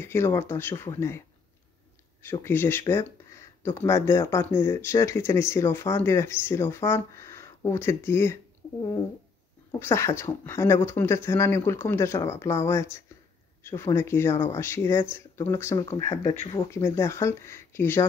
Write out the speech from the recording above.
كي الورطة. شوفوا هنايا شوف كي جا شباب. دوك بعد عطاتني شرات لي تاني السيلوفان، ديرة في السيلوفان وتديه وبصحتهم. أنا قلت لكم درت هنا، نقول لكم درت 4 بلاوات. شوفوا هنا كي جا روعه الشيرات. دوك نقسم لكم الحبة تشوفوه كيما داخل كي جا.